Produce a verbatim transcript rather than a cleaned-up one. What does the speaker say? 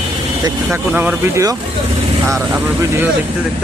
দেখতে থাকুন আমার ভিডিও, আর আমার ভিডিও দেখতে দেখতে।